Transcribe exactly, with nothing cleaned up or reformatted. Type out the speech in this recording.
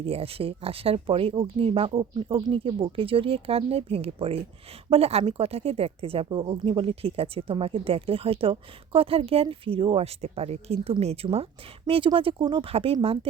ফিরে আসে। আসার পরে অগ্নির মা অগ্নিকে বুকে জড়িয়ে কান্নায় ভেঙে পড়ে। বলে, আমি কথাকে দেখতে যাব। অগ্নি বলে, ঠিক আছে, তোমাকে দেখলে হয়তো কথার জ্ঞান ফিরেও আসতে পারে। কিন্তু মেজুমা মেজুমা যে কোনোভাবেই মানতে।